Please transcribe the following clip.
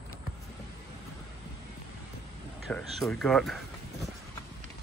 Okay, so we got